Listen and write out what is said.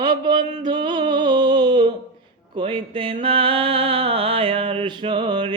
বন্ধু কইতে না আর সরে।